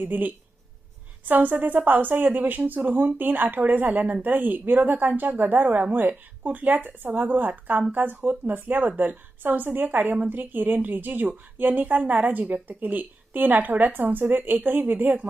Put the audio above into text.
दिली. संसदेचं पावसाळी अधिवेशन सुरू होऊन 3 आठवडे झाल्यानंतरही विरोधकांच्या गदारोळामुळे कुठल्याच सभागृहात कामकाज होत नसल्याबद्दल संसदीय कार्यमंत्री किरेन रिजिजू यांनी काल नाराजी व्यक्त केली. 3 आठवड्यात संसदेत एकही विधेयक.